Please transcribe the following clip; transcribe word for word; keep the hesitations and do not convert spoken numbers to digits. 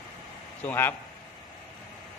สูงครับ